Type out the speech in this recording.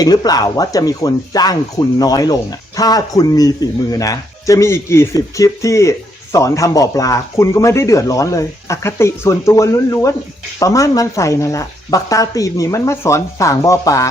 หรือเปล่าว่าจะมีคนจ้างคุณน้อยลงอะถ้าคุณมีฝีมือนะ จะมีอีกกี่สิบคลิปที่สอนทำบ่อปลา คุณก็ไม่ได้เดือดร้อนเลย อคติส่วนตัวล้วนๆ ประมาณมันใส่นั่นละบักตาตีบนี่มันมาสอนสร้างบ่อปลา